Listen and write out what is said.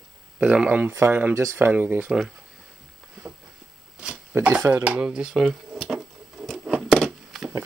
But I'm fine. I'm just fine with this one. But if I remove this one, I